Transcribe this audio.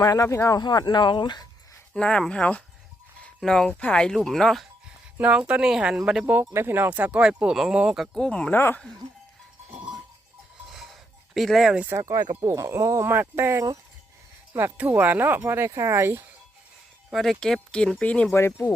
มาเนาะพี่น้องฮอดน้อง น้ำเฮา น้องผายหลุมเนาะ น้องตัวนี้หันบไดบกได้พี่น้องสาวก้อยปลูกมังโมกับกุ้มเนาะ ปีแล้วนี่สาวก้อยกับปลูกมังโมหมักแตง หมักถั่วเนาะพอได้ขาย พอได้เก็บกินปีนี้บ่ได้ปลูก